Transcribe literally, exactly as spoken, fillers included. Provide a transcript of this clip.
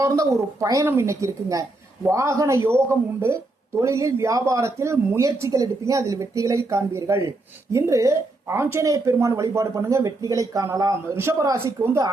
ஒரு பயணம் இன்னைக்கு இருக்குங்க. வாகன யோகம் உண்டு. தொழிலில் வியாபாரத்தில் முயற்சிகள் எடுப்பீங்க, அதில் வெற்றிகளை காண்பீர்கள். இன்று ஆஞ்சநேய பெருமான் வழிபாடு பண்ணுங்க, வெற்றிகளை காணலாம். ரிஷபராசிக்கு வந்து.